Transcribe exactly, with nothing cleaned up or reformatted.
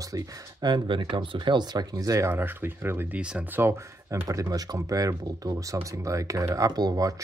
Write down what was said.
And when it comes to health tracking, they are actually really decent, so and pretty much comparable to something like uh, Apple Watch.